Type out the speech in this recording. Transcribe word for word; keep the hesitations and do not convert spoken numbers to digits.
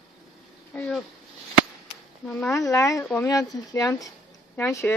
哎呦，妈妈来，我们要量量血。